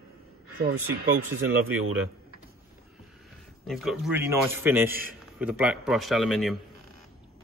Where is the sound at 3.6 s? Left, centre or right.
Centre.